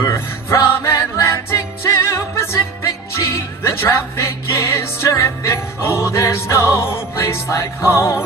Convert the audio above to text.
From Atlantic to Pacific, gee, the traffic is terrific. Oh, there's no place like home.